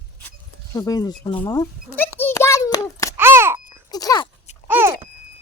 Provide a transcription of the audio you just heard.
బియ్యం తీసుకున్నాము.